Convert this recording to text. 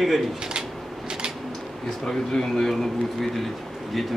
Категорически. И справедливо, наверное, будет выделить детям.